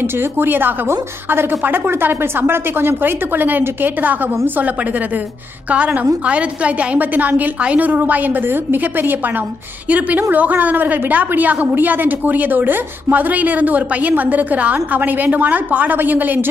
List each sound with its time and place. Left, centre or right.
0.4 s a woman's voice: right
6.2 s a woman's voice: centre
9.8 s a woman's voice: centre